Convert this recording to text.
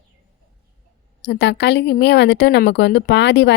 தக்காளிக்குமே வந்துட்டு நமக்கு வந்து பாதி.